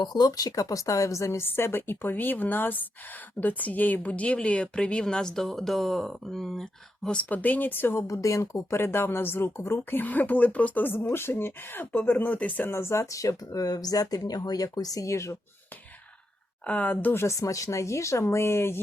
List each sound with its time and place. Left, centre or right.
0.0 s a woman's voice: left; by 7.2 s centre
7.2 s a woman's voice: left
8.0 s a woman's voice: left
16.6 s a woman's voice: centre
17.2 s speech: left